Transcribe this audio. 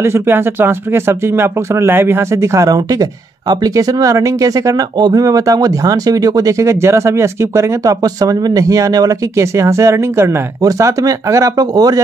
रुपये यहाँ से ट्रांसफर के सब चीज मैं आप लोग सामने लाइव यहाँ से दिखा रहा हूँ, ठीक है। एप्लीकेशन में अर्निंग कैसे करना वो भी मैं बताऊंगा, ध्यान से वीडियो को देखेगा, जरा सा भी स्किप करेंगे तो आपको समझ में नहीं आने वाला कि कैसे यहाँ से अर्निंग करना है। और साथ में अगर आप लोग और